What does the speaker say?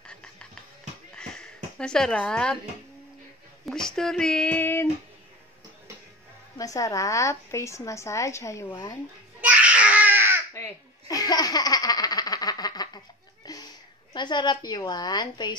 Masarap. Gusto rin. Masarap. Face massage, Haywan. Eh. Masarap, Yuan. Face.